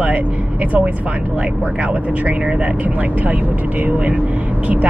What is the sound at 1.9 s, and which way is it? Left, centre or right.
Speech, right.